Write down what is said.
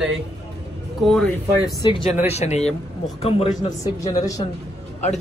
Core i5 6 generation है ये, मुहकम original 6 generation. 8।